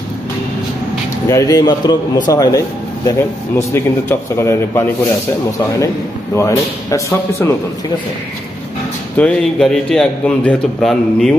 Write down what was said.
গাড়িটি এই মাত্র মোছা হয় নাই, দেখেন মুসলি কিন্তু চকচকা পানি করে আছে, মোছা হয় নাই, ধোয়া হয় নাই, আর সব কিছু নতুন, ঠিক আছে। তো এই গাড়িটি একদম যেহেতু ব্র্যান্ড নিউ।